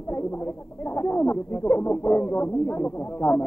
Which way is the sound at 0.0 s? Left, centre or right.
Left.